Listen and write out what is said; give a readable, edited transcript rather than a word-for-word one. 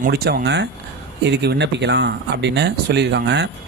முடித்தவங்க இதுக்கு விண்ணப்பிக்கலாம் அப்படின்னு சொல்லியிருக்காங்க.